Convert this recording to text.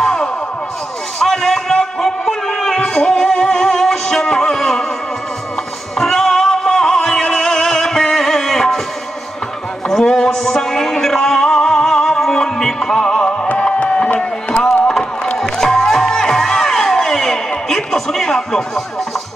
अरे रघुकुल भूषण रामायण में वो संग्राम लिखा रखा। गीत को सुनिएगा आप लोग।